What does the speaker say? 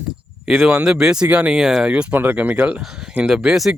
இது வந்து பேசிக்காக நீங்கள் யூஸ் பண்ணுற கெமிக்கல். இந்த பேசிக்.